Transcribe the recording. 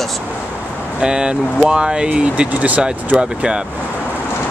And why did you decide to drive a cab?